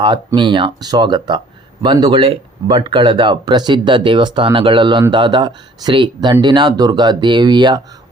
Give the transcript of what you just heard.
ಆತ್ಮೀಯ ಸ್ವಾಗತ. ಬಂಧುಗಳೇ, ಭಟ್ಕಳದ ಪ್ರಸಿದ್ಧ ದೇವಸ್ಥಾನಗಳಲ್ಲೊಂದಾದ ಶ್ರೀ ದಂಡಿನ ದುರ್ಗಾ ದೇವಿಯ.